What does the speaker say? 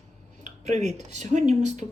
Привіт! Сьогодні ми з тобою.